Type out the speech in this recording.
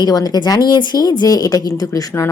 তোমাদেরকে জানিয়েছি যে এটা কিন্তু কৃষ্ণ।